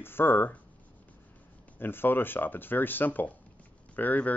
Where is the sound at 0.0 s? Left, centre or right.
Left.